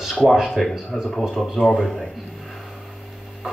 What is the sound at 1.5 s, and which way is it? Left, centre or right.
Speech, centre.